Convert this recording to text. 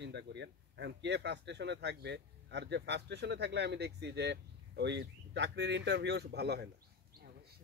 চিন্তা করিয়েন। এখন কে ফ্রাস্ট্রেশনে থাকবে, আর যে ফ্রাস্ট্রেশনে থাকলে আমি দেখছি যে ওই চাকরির ইন্টারভিউ ভালো হয় না।